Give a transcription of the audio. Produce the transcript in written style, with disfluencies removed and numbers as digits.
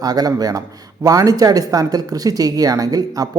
അകലം വേണം. വാണിജ്യാടിസ്ഥാനത്തിൽ കൃഷി ചെയ്യുകയാണെങ്കിൽ അപ്പോൾ.